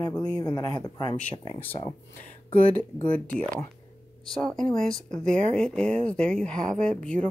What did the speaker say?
I believe, and then I had the Prime shipping. So good, good deal. So anyways, there it is. There you have it. Beautiful.